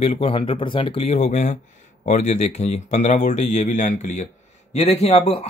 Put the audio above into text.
बिल्कुल 100% क्लियर हो गए हैं। और ये देखें जी 15 वोल्ट, ये भी लाइन क्लियर। ये देखें अब।